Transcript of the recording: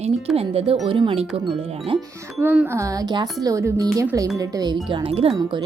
എനിക്ക് വെന്തത് 1 മണിക്കൂറിനുള്ളിലാണ്. അപ്പം ഗ്യാസിൽ ഒരു മീഡിയം ഫ്ലെയിമിലിട്ട് വേവിക്കുകയാണെങ്കിൽ നമുക്കൊരു